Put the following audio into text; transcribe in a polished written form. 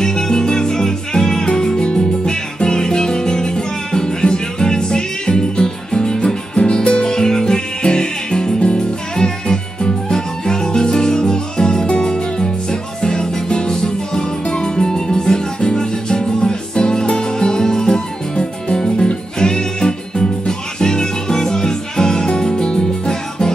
Vida não é só estrada, é amor e não conto de fadas. Eu nasci, ora vem. Eu não quero esse jogo louco. Sem você eu fico no sufoco. Senta aqui pra gente conversar. Vem, tua vida não é só estrada, é amor.